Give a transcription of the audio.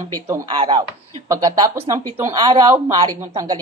7 araw. Pagkatapos ng 7 araw, maaari mong tanggalin.